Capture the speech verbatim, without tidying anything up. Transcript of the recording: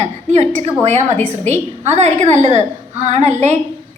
നീ ഒറ്റയ്ക്ക് പോയാൽ മതി ശ്രുതി, അതായിരിക്കും നല്ലത്. ആണല്ലേ?